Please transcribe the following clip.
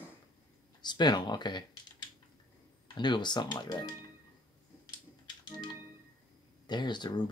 Spinel, okay. I knew it was something like that. There's the ruby.